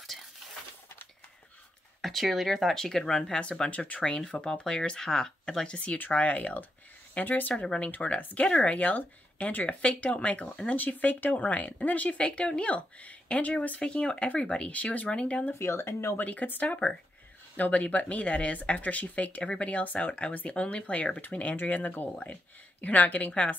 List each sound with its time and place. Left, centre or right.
0.0 s a sound: centre
2.0 s speech: centre; by 3.7 s left
3.7 s speech: left
4.0 s speech: left
5.9 s speech: left
8.7 s speech: left
10.8 s speech: left
15.6 s speech: left
16.2 s speech: left